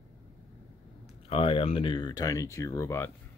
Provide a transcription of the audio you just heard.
Hi, I'm the new tiny cute robot.